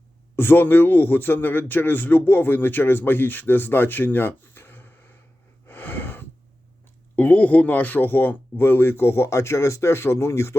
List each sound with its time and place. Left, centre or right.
0.3 s a man's voice: left
5.6 s wheeze: left
7.2 s a man's voice: left